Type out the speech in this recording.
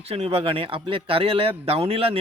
शिक्षण विभागाने आपल्या कार्यालयात दावणीला.